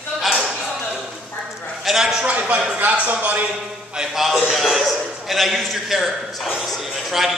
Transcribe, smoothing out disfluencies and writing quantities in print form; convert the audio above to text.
And I try, if I forgot somebody, I apologize. And I used your characters, obviously, and I tried to